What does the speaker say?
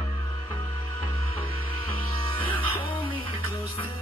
Hold me close.